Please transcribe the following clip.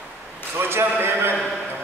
Sohte mehmen me